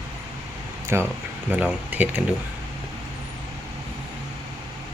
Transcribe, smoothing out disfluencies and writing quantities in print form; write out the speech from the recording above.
ก็มาลองเทรดกันดู